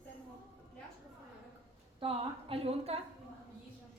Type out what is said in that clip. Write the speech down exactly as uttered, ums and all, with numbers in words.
Термопляшка, фонарик. Так, Альонка. Їжа.